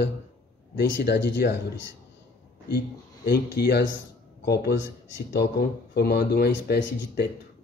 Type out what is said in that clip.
Densidade de árvores, e em que as copas se tocam formando uma espécie de teto.